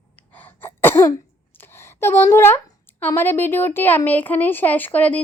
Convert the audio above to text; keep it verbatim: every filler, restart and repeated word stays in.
তো বন্ধুরা, আমার এই ভিডিওটি আমি এখানেই শেষ করে দিচ্ছি।